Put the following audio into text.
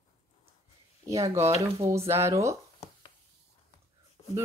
E agora eu vou usar o